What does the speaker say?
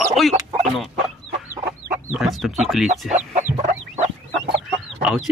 Ой! Ну. Десь там тій клітці. А оці.